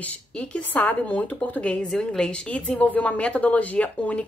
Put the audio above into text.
E que sabe muito português e o inglês e desenvolveu uma metodologia única.